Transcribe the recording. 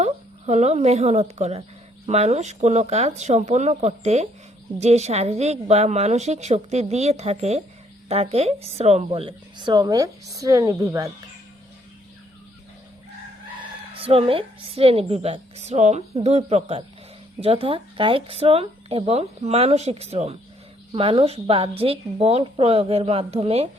হলো মেহনত করা। মানুষ কোনো কাজ সম্পন্ন করতে যে শারীরিক বা মানসিক শক্তি দিয়ে থাকে তাকে শ্রম বলে। শ্রমের শ্রেণী বিভাগ। শ্রমের শ্রেণী বিভাগ। শ্রম দুই প্রকার, যথা কায়িক শ্রম এবং মানসিক শ্রম। মানুষ বাহ্যিক বল প্রয়োগের মাধ্যমে।